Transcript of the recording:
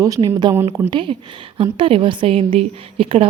జోష్ నింపుదాం అనుకుంటే అంతా రివర్స్ అయ్యింది. ఇక్కడ.